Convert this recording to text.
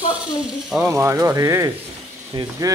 Oh my God, he is. He's good.